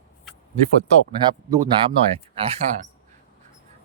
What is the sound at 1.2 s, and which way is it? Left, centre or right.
Speech, centre.